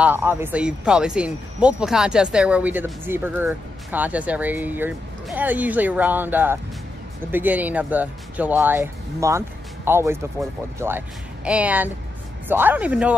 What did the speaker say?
Obviously, you've probably seen multiple contests there where we did the ZBurger contest every year, usually around the beginning of the July month, always before the 4th of July. And so I don't even know.